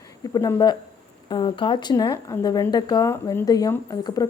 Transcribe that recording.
இப்போ நம்ம காய்ச்சின அந்த வெண்டைக்காய், வெந்தயம், அதுக்கப்புறம்.